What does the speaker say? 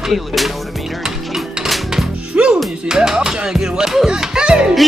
Deal, if you know what I mean, earn your keep. Whew, you see that? I'm trying to get away.